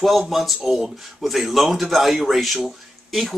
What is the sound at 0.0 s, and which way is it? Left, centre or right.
Speech, centre.